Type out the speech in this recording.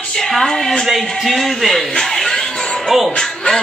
How do they do this? Oh.